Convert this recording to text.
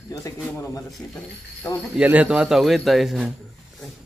Yo sé que yo me lo merecí, pero toma un poquito. Y ya le dije, toma tu agüita, dice.